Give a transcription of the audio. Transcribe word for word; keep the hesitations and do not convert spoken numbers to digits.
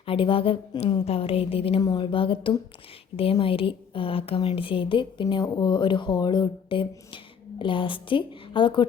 അടിഭാഗം കവർ ചെയ്ത്, പിന്നെ മോൾ ഭാഗത്തും ഇതേമാതിരി ആക്കാൻ വേണ്ടി ചെയ്ത്, പിന്നെ ഒരു ഹോളും ഇട്ട് ലാസ്റ്റ് അതൊക്കെ.